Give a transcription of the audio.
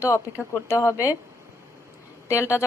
অপেক্ষা করতে হবে। তেলটা।